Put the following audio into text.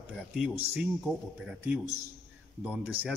Operativos, 5 operativos, donde se ha